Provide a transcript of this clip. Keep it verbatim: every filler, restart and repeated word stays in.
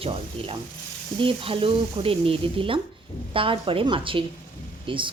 জল দিলাম, দিয়ে ভালো করে নেড়ে দিলাম। তারপরে মাছের পিস।